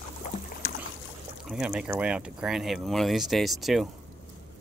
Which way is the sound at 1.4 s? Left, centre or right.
Centre.